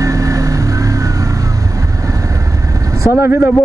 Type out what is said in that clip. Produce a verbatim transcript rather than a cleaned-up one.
Só na vida boa.